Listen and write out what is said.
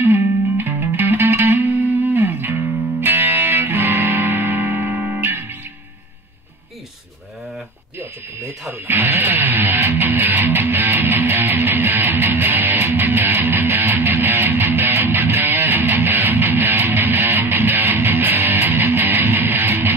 いいっすよね。ではちょっとメタルな感じで。